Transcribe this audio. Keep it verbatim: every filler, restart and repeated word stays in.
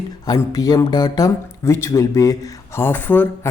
And P M data, which will be offer.